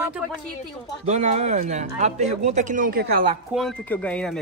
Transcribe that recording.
Muito bonito. Dona Ana, a pergunta que não quer calar, quanto que eu ganhei na Mega?